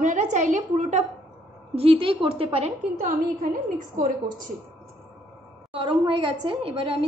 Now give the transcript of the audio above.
আপনারা চাইলে পুরোটা ঘিতেই করতে পারেন, কিন্তু আমি এখানে মিক্স করে করছি। গরম হয়ে গেছে, এবারে আমি